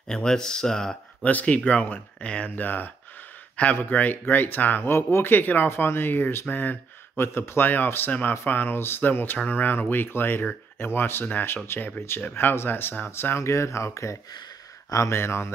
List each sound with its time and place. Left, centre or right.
0.1 s speech: centre
1.2 s speech: left
4.9 s speech: left
12.2 s speech: left
13.4 s speech: left
15.1 s speech: left